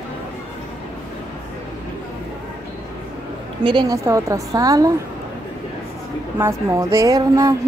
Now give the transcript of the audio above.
Miren esta otra sala, más moderna.